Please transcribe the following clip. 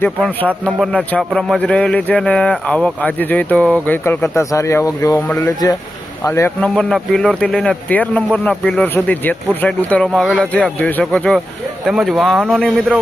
પણ 7 નંબરના છાપરામાં જ રહેલી છે અને આવક આજે જોઈએ તો ગઈકાલ કરતાં સારી આવક જોવા મળેલી છે. હાલ 1 નંબરના પિલરથી લઈને 13 નંબરના પિલર સુધી જેતપુર સાઈડ ઉતારવામાં આવેલા છે, આપ જોઈ શકો છો. તેમજ વાહનોની મિત્રો.